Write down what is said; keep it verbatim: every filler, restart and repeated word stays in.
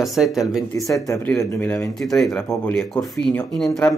Dal diciassette al ventisette aprile duemilaventitré tra Popoli e Corfinio, in entrambi